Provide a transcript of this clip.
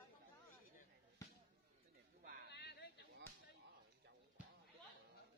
Cái điểm thứ ba. Bỏ rồi, Châu cũng bỏ.